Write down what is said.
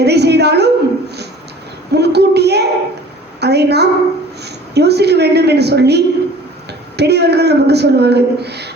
எதை செய்தாலும் முன்கூட்டியே அதை நாம் யோசிக்க வேண்டும் என்று சொல்லி பெரியவர்கள் நமக்கு சொல்வார்கள்.